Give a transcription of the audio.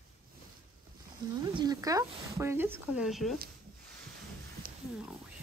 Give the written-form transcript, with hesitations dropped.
No, Dilka, twoje dziecko leży. No.